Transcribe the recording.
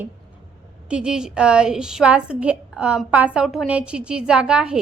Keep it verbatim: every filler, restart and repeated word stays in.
ती जी श्वास घे पास आउट होण्याची जी जागा आहे.